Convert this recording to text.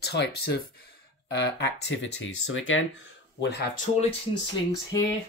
Types of activities. So again, we'll have toileting slings here.